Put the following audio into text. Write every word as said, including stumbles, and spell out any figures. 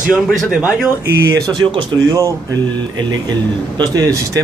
Brisas de Mayo, y eso ha sido construido el, el, el, todo este sistema.